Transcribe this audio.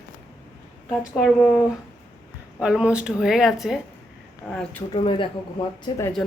কাজকর্ম অলমোস্ট হয়ে গেছে। আর ছোটো মেয়ে দেখো ঘুমাচ্ছে, তাই জন্য।